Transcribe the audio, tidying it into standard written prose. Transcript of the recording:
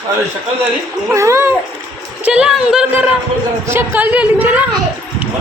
अरे, सकाळ झाली. हा. चला, अंघोळ करा. सकाळ झाली, चला.